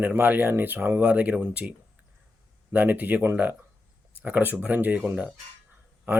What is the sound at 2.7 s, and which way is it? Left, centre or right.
A man's voice, right.